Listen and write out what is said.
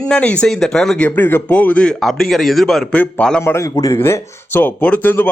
பின்னணி இசை இந்த ட்ரெய்லருக்கு எப்படி இருக்க போகுது அப்படிங்கிற எதிர்பார்ப்பு பல மடங்கு கூடியிருக்குது. ஸோ பொறுத்திருந்து.